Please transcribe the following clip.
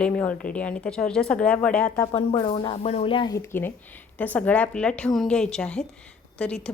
मी already. आणि त्याच्यावर ज्या सगळ्या वड्या आता आपण बनवल्या आहेत की नाही, त्या सगळ्या आपल्याला ठेवून घ्यायच्या आहेत. तर इथं.